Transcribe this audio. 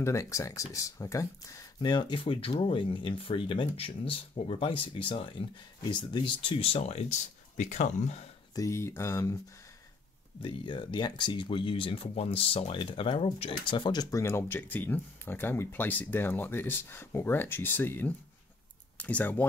And an x-axis, okay? Now, if we're drawing in three dimensions, what we're basically saying is that these two sides become the axes we're using for one side of our object. So if I just bring an object in, okay, and we place it down like this, what we're actually seeing is our